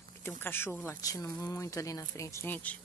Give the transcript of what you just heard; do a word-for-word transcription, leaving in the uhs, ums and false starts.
Tem um cachorro latindo muito ali na frente, gente.